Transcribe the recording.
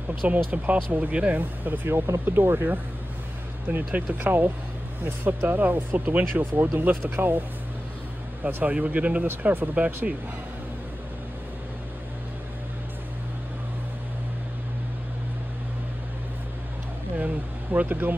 Looks almost impossible to get in, but if you open up the door here, then you take the cowl and you flip that out, flip the windshield forward, then lift the cowl. That's how you would get into this car for the back seat. And we're at the Gilmer.